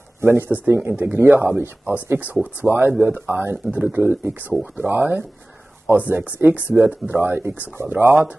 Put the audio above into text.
Wenn ich das Ding integriere, habe ich aus x hoch 2 wird 1 Drittel x hoch 3, aus 6x wird 3x Quadrat.